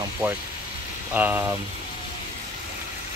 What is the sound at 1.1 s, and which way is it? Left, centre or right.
Speech, centre.